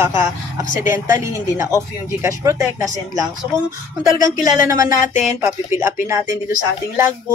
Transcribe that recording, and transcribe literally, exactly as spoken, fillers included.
Baka accidentally hindi na off yung GCash Protect, na send lang. So kung, kung talagang kilala naman natin, papipill upin natin dito sa ating logbook.